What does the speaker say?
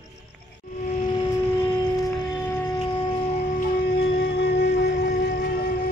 (no speech)